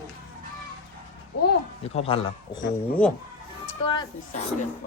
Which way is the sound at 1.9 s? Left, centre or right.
Centre.